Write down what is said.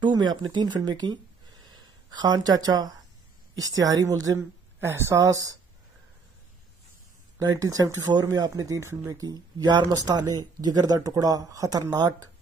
में आपने 3 फिल्में की, खान चाचा, इश्तिहारी मुलजिम, एहसास। 1974 में आपने 3 फिल्में की, यार मस्ताने, जिगर दा टुकड़ा, खतरनाक।